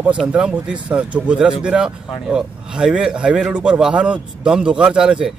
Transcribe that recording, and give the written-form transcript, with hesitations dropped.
સંતરામપુરથી ગોધરા સુધીના highway road ઉપર વાહનો ધમધોકાર ચાલે છે.